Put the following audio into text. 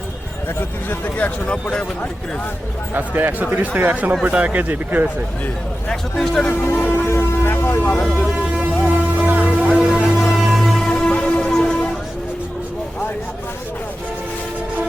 130 থেকে 190 টাকা পর্যন্ত বিক্রি হয়েছে। আজকে 130 থেকে 190 টাকা কেজি বিক্রি হয়েছে। জি। 130 টাকা।